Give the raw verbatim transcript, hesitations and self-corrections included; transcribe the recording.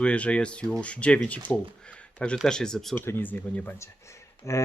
że jest już dziewięć i pół. Także też jest zepsuty, nic z niego nie będzie.